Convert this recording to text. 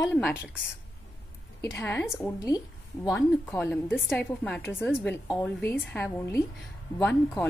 Column matrix. It has only one column. This type of matrices will always have only one column.